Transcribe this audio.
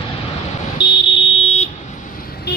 (no speech)